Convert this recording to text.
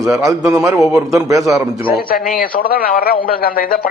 Sir. அதுக்கு தகுந்த மாதிரி ஒவ்வொருத்தரும் பேச ஆரம்பிச்சிருவோம். சரி சார், நீங்க சொல்றத நான் வர்றேன். உங்களுக்கு அந்த இதை.